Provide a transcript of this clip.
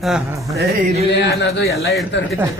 ಇಲ್ಲೇ ಅನ್ನೋದು ಎಲ್ಲ ಇಡ್ತಾರೆ.